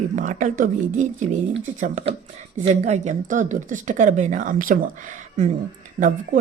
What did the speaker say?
మాటలతో వేధించి వేధించి చంపటం నిజంగా ఎంతో దురదృష్టకరమైన అంశము. నవ్వుకో.